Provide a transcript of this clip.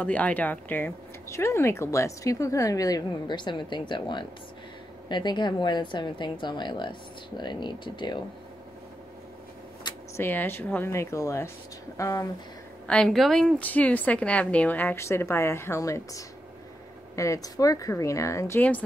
The eye doctor. I should really make a list. People can only really remember 7 things at once. And I think I have more than 7 things on my list that I need to do. So yeah, I should probably make a list. I'm going to 2nd Avenue actually to buy a helmet. And it's for Karina. And James